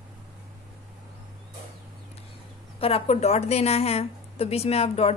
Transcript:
अगर आपको डॉट देना है तो बीच में आप डॉट।